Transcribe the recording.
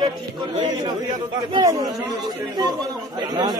ঠিক করে।